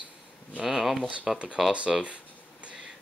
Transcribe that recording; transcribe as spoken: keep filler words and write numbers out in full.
Uh, almost about the cost of